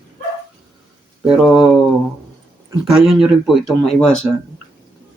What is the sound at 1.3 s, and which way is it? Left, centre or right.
Speech, centre.